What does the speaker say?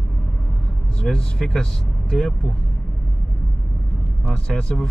Às vezes fica tempo. Nossa, essa eu vou.